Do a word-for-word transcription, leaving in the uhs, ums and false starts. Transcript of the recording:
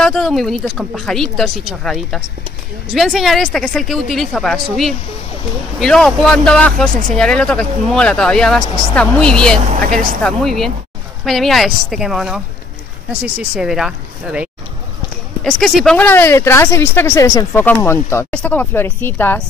Todo muy bonitos con pajaritos y chorraditas. Os voy a enseñar este, que es el que utilizo para subir. Y luego cuando baje os enseñaré el otro que mola todavía más, que está muy bien. Aquel está muy bien. Bueno, mira este, qué mono. No sé si se verá, lo veis. Es que si pongo la de detrás he visto que se desenfoca un montón. Esto como florecitas.